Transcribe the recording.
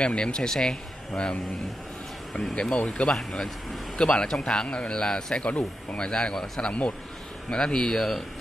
Em ném xe xe và còn những cái màu thì cơ bản là trong tháng là sẽ có đủ, còn ngoài ra thì có sang tháng 1. Ngoài ra thì.